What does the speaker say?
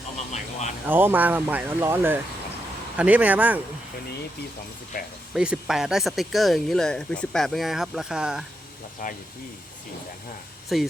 เอามาใหม่เมื่อวาน เอามาใหม่ร้อนๆเลย คันนี้เป็นไงบ้าง ตัวนี้ปี 2018 ปี 18 ได้สติกเกอร์อย่างนี้เลย ปี 18 เป็นไงครับ ราคา ราคาอยู่ที่ 450,000 4